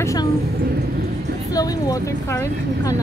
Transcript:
Siyang flowing water current kung.